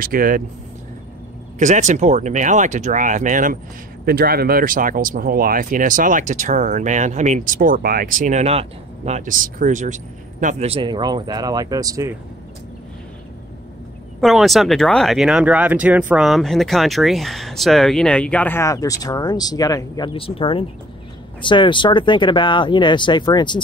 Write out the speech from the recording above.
Good, because that's important to me. I like to drive, man. I've been driving motorcycles my whole life, you know, so I like to turn, man. I mean, sport bikes, you know, not just cruisers. Not that there's anything wrong with that. I like those too. But I want something to drive, you know. I'm driving to and from in the country, so, you know, you got to have, there's turns. You gotta do some turning. So started thinking about, you know, say for instance,